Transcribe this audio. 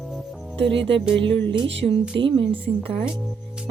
ತುರಿದ ಬೆಳ್ಳುಳ್ಳಿ, ಶುಂಠಿ, ಮೆಣಸಿನ್ಕಾಯಿ.